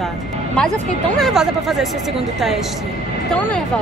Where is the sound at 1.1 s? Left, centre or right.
Centre.